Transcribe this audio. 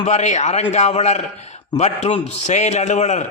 வரை அறங்காவலர் மற்றும் செயல் அலுவலர்.